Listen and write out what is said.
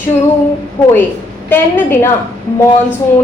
شروع ہوئے 3 دناں مون سون۔